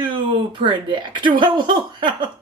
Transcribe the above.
To predict what will happen.